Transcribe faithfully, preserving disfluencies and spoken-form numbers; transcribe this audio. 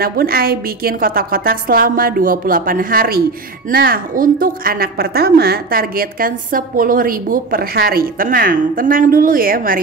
Pun I bikin kotak-kotak selama dua puluh delapan hari. Nah, untuk anak pertama targetkan sepuluh ribu per hari. Tenang, tenang dulu ya, mari.